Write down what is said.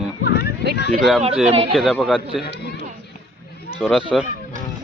इकडे आमचे मुख्याध्यापक आजचे स्वराज सर.